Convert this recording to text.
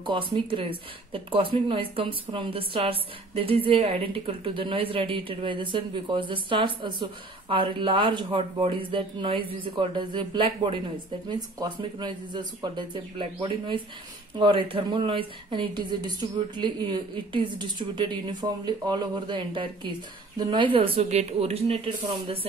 Cosmic rays. That cosmic noise comes from the stars, that is identical to the noise radiated by the sun, because the stars also are large hot bodies. That noise is called as a black body noise. That means cosmic noise is also called as a black body noise or a thermal noise, and it is distributed uniformly all over the entire case. The noise also get originated from the